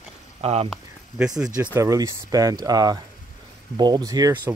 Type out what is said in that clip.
This is just a really spent bulbs here. So